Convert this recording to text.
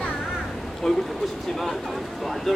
얼굴 뵙고 싶지만 또 안전.